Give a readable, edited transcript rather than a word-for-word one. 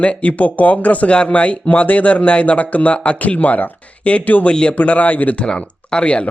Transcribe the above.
ഇപ്പോൾ കോൺഗ്രസ്സുകാരനായി മതേതരനായി നടക്കുന്ന അഖിൽ മാരാർ ഏറ്റവും വലിയ പിണറായി വിരുദ്ധനാണ്, അറിയാലോ.